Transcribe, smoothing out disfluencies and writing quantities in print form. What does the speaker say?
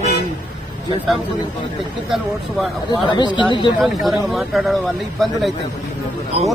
చట్టం గురించి technical words వాడకుండా మాట్లాడడం వల్ల ఇబ్బందులు అవుతాయి.